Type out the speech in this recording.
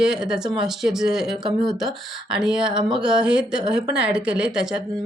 त्याचं मॉइश्चर जे कमी होतं. आणि मग हे पण ॲड केले त्याच्यात.